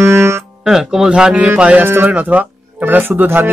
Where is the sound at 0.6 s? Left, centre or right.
Centre.